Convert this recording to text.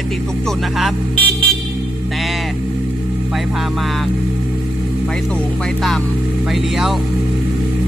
ติดทุกจุดนะครับ แต่ ไฟผ่าหมาก ไฟสูง ไฟต่ำ ไฟเลี้ยว